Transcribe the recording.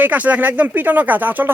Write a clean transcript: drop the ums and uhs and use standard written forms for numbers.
এই কাজটা দেখেন, একদম পিটানো কাজ, আঁচলটা।